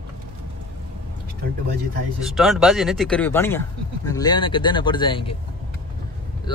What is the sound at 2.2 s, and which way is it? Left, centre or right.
Speech, centre.